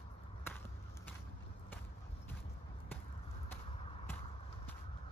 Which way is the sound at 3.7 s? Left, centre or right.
Centre.